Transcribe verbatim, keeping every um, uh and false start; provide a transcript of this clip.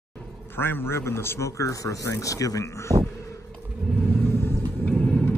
Prime rib in the smoker for Thanksgiving.